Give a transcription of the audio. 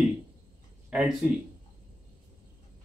And C.